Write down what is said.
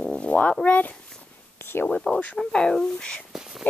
What red? Kiwibo Shrimpos.